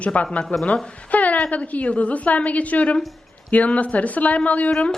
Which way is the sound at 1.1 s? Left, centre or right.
Left.